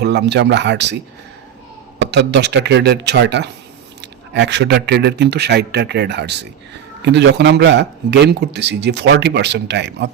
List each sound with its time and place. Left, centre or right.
0.0 s speech: right
2.0 s speech: right